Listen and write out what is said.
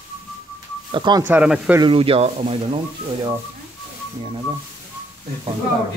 A kancára meg fölül ugye majd a nomcs, vagy a... Milyen neve? Kancára.